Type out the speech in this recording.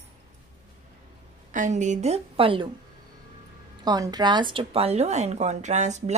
And இது பல்லு, contrast pallu and contrast.